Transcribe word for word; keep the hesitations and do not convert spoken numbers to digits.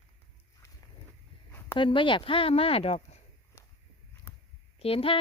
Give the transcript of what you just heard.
เพิ่นบ่อยากพามาดอก เห็นทาง